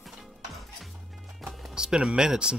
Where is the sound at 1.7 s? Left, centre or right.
Centre.